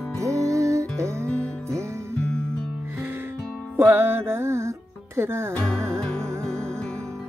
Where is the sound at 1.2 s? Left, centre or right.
Centre.